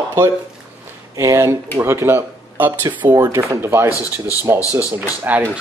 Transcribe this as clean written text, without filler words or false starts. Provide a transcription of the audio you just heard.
Output, and we're hooking up to 4 different devices to the small system, just adding.